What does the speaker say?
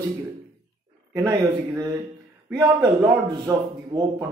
யோசிக்குது. என்ன யோசிக்குது? We are the lords of the open.